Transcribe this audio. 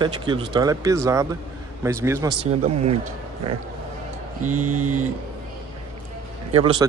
quilos, então ela é pesada, mas mesmo assim anda muito, né? E a velocidade.